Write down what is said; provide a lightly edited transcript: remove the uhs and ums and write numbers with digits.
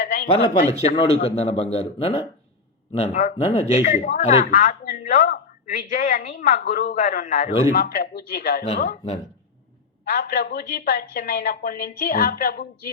పర్లే పర్లే, చిన్నోడు కదా నాన్న బంగారు. నాన్న నాన్న నాన్న జై శ్రీరామ్. హరే కృష్ణ. ఆదంలో విజయ్ అని మా గురువు గారు ఉన్నారు, మా ప్రభుజీ గారు. నాన్న నాన్న. ఆ ప్రభుజీ పరిచయం అయినప్పటి నుంచి ఆ ప్రభుజీ.